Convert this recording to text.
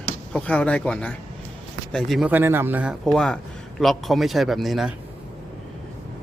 คร่าวๆได้ก่อนนะ แต่จริงๆไม่ค่อยแนะนำนะฮะ เพราะว่าล็อกเขาไม่ใช่แบบนี้นะ